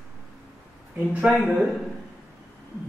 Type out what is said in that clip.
In triangle